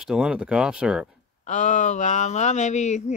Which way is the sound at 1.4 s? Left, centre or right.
Left.